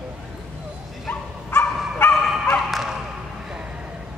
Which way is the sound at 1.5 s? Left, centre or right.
Left.